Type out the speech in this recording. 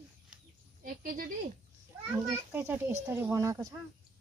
एकैचोटि? एकैचोटि यसरी बनाएको छ।